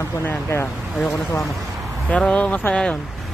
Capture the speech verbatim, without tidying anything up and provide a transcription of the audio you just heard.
Ko na yan, kaya ayoko na sumama. Pero masaya yon.